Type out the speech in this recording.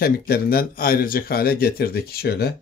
Kemiklerinden ayrılacak hale getirdik şöyle.